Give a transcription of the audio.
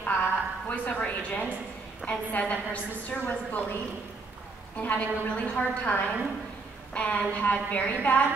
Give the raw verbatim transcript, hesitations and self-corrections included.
Uh, voiceover agent and said that her sister was bullied and having a really hard time and had very bad.